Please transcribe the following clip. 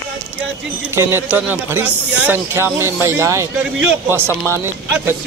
के नेतृत्व में बड़ी संख्या में महिलाएं व सम्मानित।